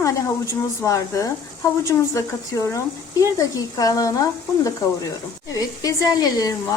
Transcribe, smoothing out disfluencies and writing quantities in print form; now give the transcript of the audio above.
Tane havucumuz vardı. Havucumuzu da katıyorum. Bir dakikalığına bunu da kavuruyorum. Evet, bezelyelerim var.